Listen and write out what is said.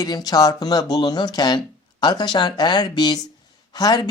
Birim çarpımı bulunurken arkadaşlar eğer biz her